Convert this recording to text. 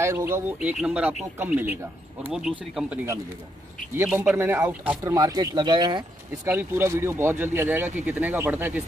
Tyre होगा वो एक नंबर आपको कम मिलेगा और वो दूसरी कंपनी का मिलेगा। ये बम्पर मैंने आफ्टर मार्केट लगाया है, इसका भी पूरा वीडियो बहुत जल्दी आ जाएगा कि कितने का पड़ता है, किस।